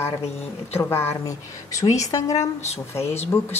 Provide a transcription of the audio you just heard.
Trovarmi su Instagram, su Facebook,